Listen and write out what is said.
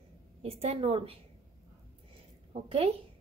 Está enorme. ¿Ok?